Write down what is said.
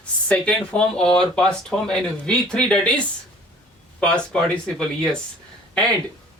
Second form or past form, and V3, that is past participle. Yes. And